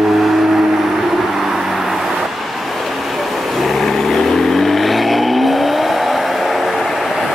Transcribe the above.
(no speech)